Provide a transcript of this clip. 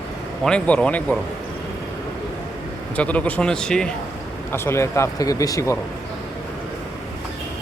অনেক বড়, অনেক বড়। যতটুকু শুনেছি আসলে তার থেকে বেশি বড়।